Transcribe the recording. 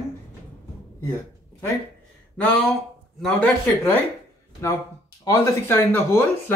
Here, right? Now that's it, right? Now all the 6 are in the hole.